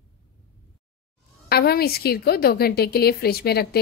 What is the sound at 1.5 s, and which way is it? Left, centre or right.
A woman's voice, left.